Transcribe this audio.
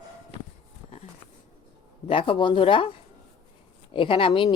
দেখো বন্ধুরা, এখানে আমি